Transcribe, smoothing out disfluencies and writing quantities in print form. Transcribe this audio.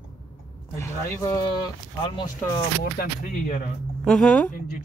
I drive almost more than 3 years in.